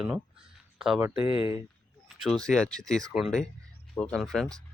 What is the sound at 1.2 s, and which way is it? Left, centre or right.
Speech, left.